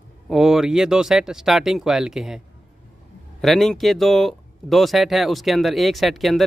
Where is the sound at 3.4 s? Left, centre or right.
Centre.